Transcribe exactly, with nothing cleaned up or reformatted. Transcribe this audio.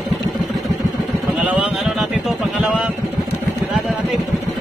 Pangalawang ano natin to, pangalawang tirada natin.